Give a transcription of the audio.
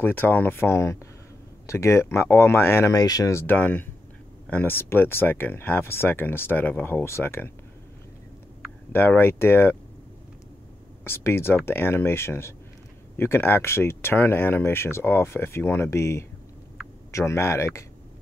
Telling the phone to get all my animations done in a split second, half a second instead of a whole second. That right there speeds up the animations. You can actually turn the animations off if you want to be dramatic.